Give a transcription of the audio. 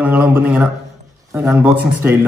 നിങ്ങളെ മുമ്പ് ഇങ്ങനെ ഒരു അൺബോക്സിങ് സ്റ്റൈലിൽ.